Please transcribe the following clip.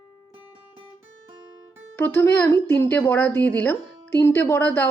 প্রথমে আমি 3টে বড়া দিয়ে দিলাম। 3টে বড়া দেওয়ার।